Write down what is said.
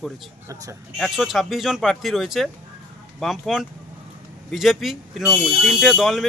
করেছি। আচ্ছা। 126 জন প্রার্থী রয়েছে, বামফ্রন্ট, বিজেপি, তৃণমূল তিনটে দল।